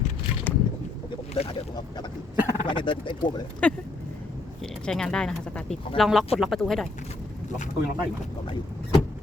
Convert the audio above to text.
เดี๋ยวผมเดินหาเจอผมเอากลับมาคือไว้เนี่ยเดินเต้นทั่วหมดเลย โอเคใช้งานได้นะคะสตาร์ทติดลองล็อกกดล็อกประตูให้หน่อย ล็อกตู้ยังล็อกได้อยู่มั้ย ล็อกได้อยู่